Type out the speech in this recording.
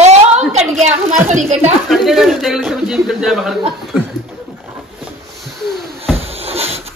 ओ cut गया, हमारा तो नहीं कटा। कट जाएगा, देख ले कभी जीभ कट जाए बाहर को।